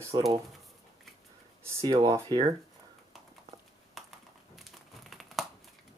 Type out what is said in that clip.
This little seal off here.